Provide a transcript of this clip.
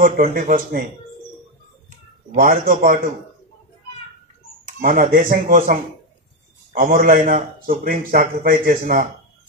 21ని వారితో పాటు మన దేశం కోసం అమరులైన, సుప్రీం సాక్రిఫైస్ చేసిన.